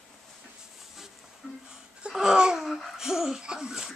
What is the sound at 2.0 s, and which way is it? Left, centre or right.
Laughter, centre.